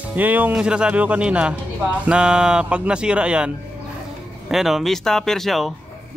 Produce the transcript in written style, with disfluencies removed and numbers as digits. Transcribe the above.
Yun yung sinasabi ko kanina na pag nasira yan, ayan oh, may stopper siya oh.